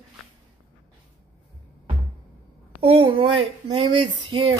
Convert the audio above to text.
Oh, wait, maybe it's here.